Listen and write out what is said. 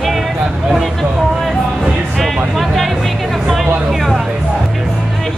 Here supporting the cause, and one day we're going to find a cure. It's a